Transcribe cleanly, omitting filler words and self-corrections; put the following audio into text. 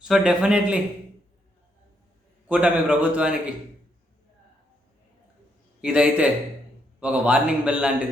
So definitely కూటమి ప్రభుత్వానికి ఇదైతే ఒక వార్నింగ్ బెల్ లాంటిది.